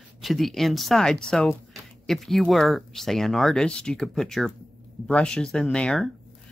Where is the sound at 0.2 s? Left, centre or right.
Centre.